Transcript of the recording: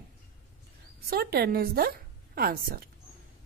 So 10 is the answer.